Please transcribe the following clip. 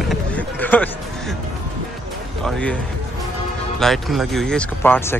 दोस्त। और ये लाइटिंग लगी हुई है, इसका पार्ट।